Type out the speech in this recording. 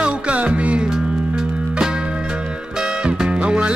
Ukami.